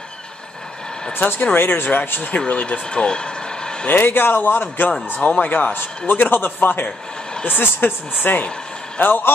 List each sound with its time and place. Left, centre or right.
1.1 s a man's voice: left
2.3 s speech: left
3.9 s a man's voice: left